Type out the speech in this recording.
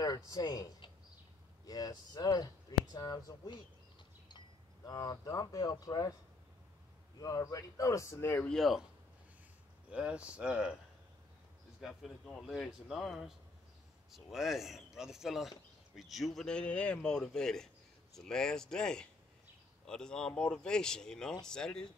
13. Yes, sir. 3 times a week. Dumbbell press. You already know the scenario. Yes, sir. Just got finished doing legs and arms. So, hey, brother feeling rejuvenated and motivated. It's the last day of this motivation, you know. Saturday.